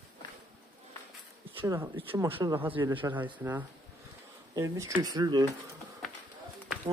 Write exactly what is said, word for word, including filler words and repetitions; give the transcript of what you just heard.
İki, iki maşın rahat yerləşər həyətinə. Evimiz kürsülüdür.